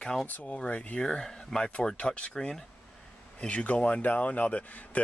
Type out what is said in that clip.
Console right here, MyFord touchscreen. As you go on down, now the